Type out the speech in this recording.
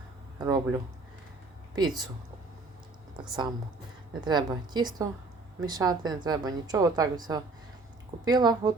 Роблю піцу. Так само. Не треба тісто мішати, не треба нічого. Так все купила.